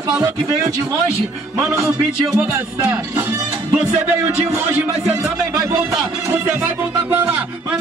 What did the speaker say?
Falou que veio de longe, mano, no beat eu vou gastar. Você veio de longe, mas você também vai voltar. Você vai voltar pra lá. Mano.